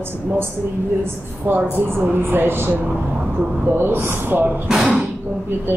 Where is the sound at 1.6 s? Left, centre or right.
Right.